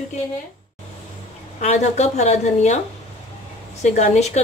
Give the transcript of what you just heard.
चुके हैं। आधा कप हरा धनिया से गार्निश कर।